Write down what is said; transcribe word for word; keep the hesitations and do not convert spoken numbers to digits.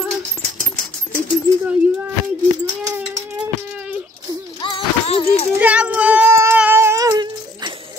Necesito ayuda, X D. ¡Bravo!